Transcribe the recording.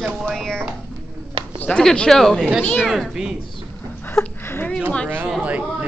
Warrior. It's a good show. That show is beast. Jump around like.